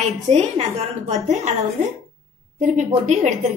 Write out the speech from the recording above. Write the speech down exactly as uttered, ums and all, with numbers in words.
ஆயிடுச்சு. நான் திறந்து பார்த்து அதை வந்து திருப்பி போட்டு எடுத்துருக்கேன்.